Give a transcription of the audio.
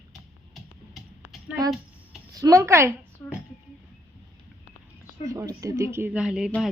हा, मग काय सोडते ते की झाले भाजी.